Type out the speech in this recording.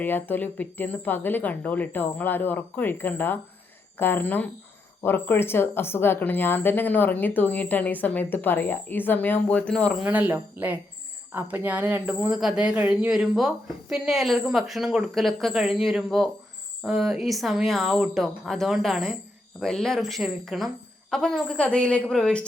കഴിയാത്തോല് പിറ്റേന്ന് പകൽ കണ്ടോളിട്ടോ. നിങ്ങളാരും ഉറക്കമൊഴിക്കണ്ട, കാരണം ഉറക്കമൊഴിച്ച് അസുഖമാക്കണം. ഞാൻ തന്നെ ഇങ്ങനെ ഉറങ്ങി തൂങ്ങിയിട്ടാണ് ഈ സമയത്ത് പറയുക. ഈ സമയമാകുമ്പോഴത്തേനും ഉറങ്ങണമല്ലോ അല്ലേ? അപ്പം ഞാൻ 2-3 കഥ കഴിഞ്ഞ് വരുമ്പോൾ പിന്നെ എല്ലാവർക്കും ഭക്ഷണം കൊടുക്കലൊക്കെ കഴിഞ്ഞ് വരുമ്പോൾ ഈ സമയം ആവും കേട്ടോ. അതുകൊണ്ടാണ്. അപ്പോൾ എല്ലാവരും ക്ഷമിക്കണം. അപ്പോൾ നമുക്ക് കഥയിലേക്ക് പ്രവേശിക്കാം.